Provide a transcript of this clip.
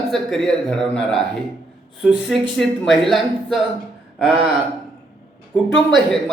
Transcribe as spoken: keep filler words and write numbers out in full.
Career घडवणारं आहे. सुशिक्षित महिलांचं कुटुंब हे.